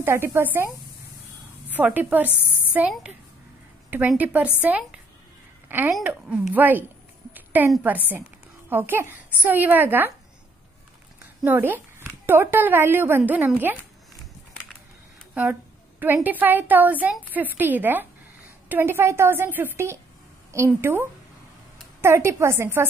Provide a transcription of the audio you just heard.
30%, 40%, 20% and Y 10%. Okay, so ಇವಾಗ ನೋಡಿ, total value ಬಂದು ನಮಗೆ 25,050 ಇದೆ. 25,050 into 30%. First.